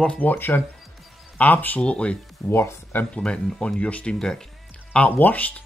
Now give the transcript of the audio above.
Worth watching, absolutely worth implementing on your Steam Deck. At worst,